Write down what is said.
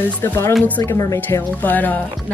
The bottom looks like a mermaid tail, but